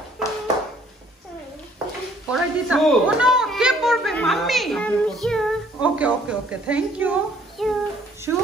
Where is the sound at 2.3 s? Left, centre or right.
Centre.